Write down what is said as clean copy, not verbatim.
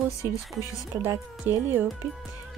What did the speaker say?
Cílios postiços pra dar aquele up.